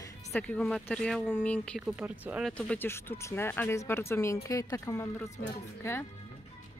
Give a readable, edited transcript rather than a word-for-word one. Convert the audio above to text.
Z takiego materiału miękkiego bardzo, ale to będzie sztuczne, ale jest bardzo miękkie. I taką mam rozmiarówkę.